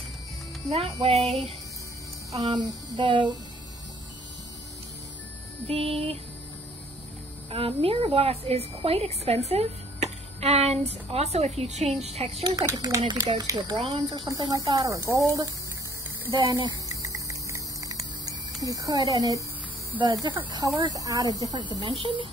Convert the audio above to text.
That way, the Mirrorglass is quite expensive. And also if you change textures, like if you wanted to go to a bronze or something like that, or a gold, then you could, and the different colors add a different dimension.